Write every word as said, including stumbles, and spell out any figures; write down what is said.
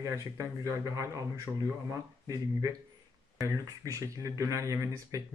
Gerçekten güzel bir hal almış oluyor ama dediğim gibi lüks bir şekilde döner yemeniz pek